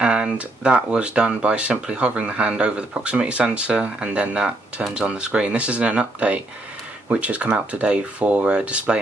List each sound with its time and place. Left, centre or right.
0.0 s speech: centre